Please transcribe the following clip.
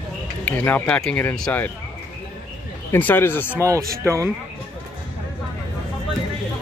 He's now packing it inside. Inside is a small stone.